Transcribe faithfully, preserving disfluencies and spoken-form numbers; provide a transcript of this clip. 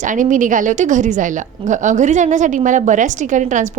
आणि मी निघाले होते घरी जायला. घ घरी जाण्यासाठी मला बऱ्याच ठिकाणी ट्रान्सपोर्ट.